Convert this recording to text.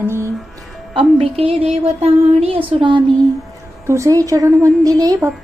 अंबिके देवता आणि असुरानी तुझे चरण वंदिले.